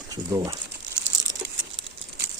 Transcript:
Чудово.